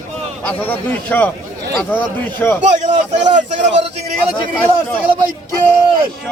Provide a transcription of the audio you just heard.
5200, 5200।